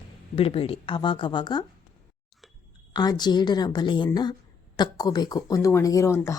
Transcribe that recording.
ಬಿಡಬೇಡಿ. ಆವಾಗವಾಗ ಆ ಜೇಡರ ಬಲೆಯನ್ನು ತಕ್ಕೋಬೇಕು. ಒಂದು ಒಣಗಿರುವಂತಹ.